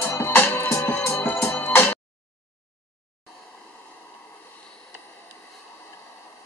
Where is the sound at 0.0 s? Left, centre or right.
Left.